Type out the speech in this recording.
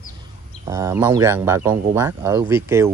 Mong rằng bà con cô bác ở Việt Kiều.